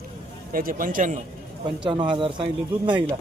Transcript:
त्याचे 95. 95,000 सांगितले. दूध नाही हिला?